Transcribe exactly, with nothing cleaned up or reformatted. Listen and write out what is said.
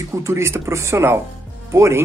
Fisiculturista profissional. Porém,